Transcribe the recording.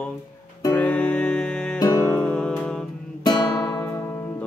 Re, ram, tam,